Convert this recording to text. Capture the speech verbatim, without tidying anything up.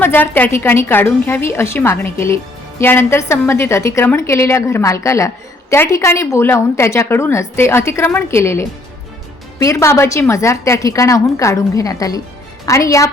मजार त्या ठिकाणी काढून घ्यावी अशी मागणी केली. यानंतर संबंधित अतिक्रमण केलेल्या घरमालकाला त्या ठिकाणी बोलावून त्याच्याकडूनच ते अतिक्रमण केलेले पीरबाबाची मजार त्या ठिकाणाहून काढून घेण्यात आली आणि या.